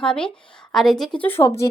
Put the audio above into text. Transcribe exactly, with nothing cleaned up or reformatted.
খাবে। আর এই যে কিছু সবজি।